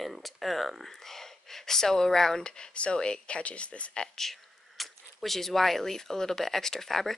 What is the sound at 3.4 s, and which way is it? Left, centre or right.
Speech, left.